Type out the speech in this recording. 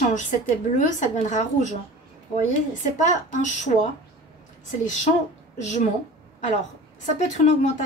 C'était bleu, ça deviendra rouge. Vous voyez, c'est pas un choix, c'est les changements. Alors, ça peut être une augmentation.